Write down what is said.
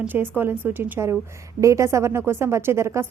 చేసుకోవాలని సూచించారు. డేటా సవరణ కోసం వచ్చే దరఖాస్తు.